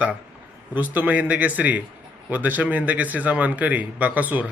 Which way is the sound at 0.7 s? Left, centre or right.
Right.